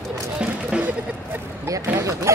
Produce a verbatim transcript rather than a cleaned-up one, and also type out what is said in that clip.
Mira, Pelayo, mira.